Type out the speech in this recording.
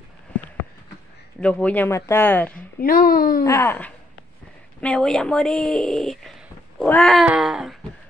Los voy a matar. No. Ah, me voy a morir. ¡Guau!